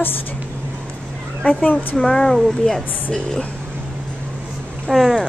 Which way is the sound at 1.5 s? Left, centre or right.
Left.